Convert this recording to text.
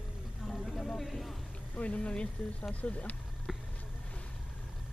Oj, de är jättesuddiga.